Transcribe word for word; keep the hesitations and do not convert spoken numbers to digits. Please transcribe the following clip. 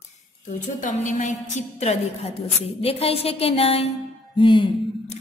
તો જો તમને એમાં એક ચિત્ર દેખાતું હશે, દેખાય છે કે નહીં? હમ.